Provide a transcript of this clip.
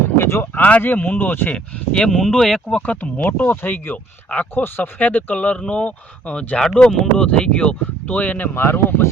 કે જો આ જે મૂંડો છે એ મૂંડો એક વખત મોટો થઈ ગયો, આખો સફેદ કલરનો જાડો મૂંડો થઈ ગયો, તો એને મારવો પછી.